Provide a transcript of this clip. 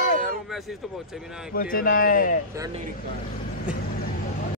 यार वो मैसेज तो पहुंचे भी ना, पहुंचे ना है। सेंड नहीं लिखा है।